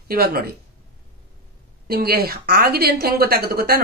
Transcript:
ಇವಾಗ ನೋಡಿ, ನಿಮಗೆ ಆಗಿದೆ ಅಂತ ಹೆಂಗೆ ಗೊತ್ತಾಗುತ್ತೆ ಗೊತ್ತಾ?